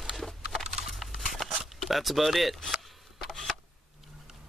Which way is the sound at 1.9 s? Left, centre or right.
Centre.